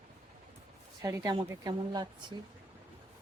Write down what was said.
শাড়িটা আমাকে কেমন লাগছে?